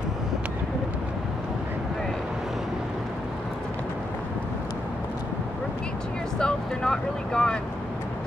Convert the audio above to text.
Alright. Repeat to yourself, they're not really gone.